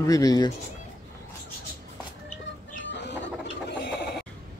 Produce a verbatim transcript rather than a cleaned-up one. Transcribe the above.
भी नहीं है।